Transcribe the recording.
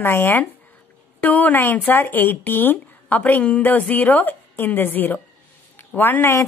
9, 2 nines are 18. அப்புறம் இந்த 0, இந்த 0, 1 9.